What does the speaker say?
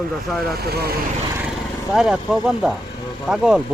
4 হাত পাও বান্ধা পাগল।